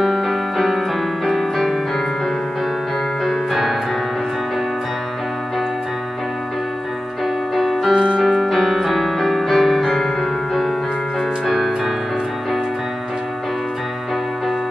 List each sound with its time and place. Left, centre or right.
0.0 s music: centre
3.3 s music: centre
7.5 s music: centre
7.9 s music: right
8.2 s music: centre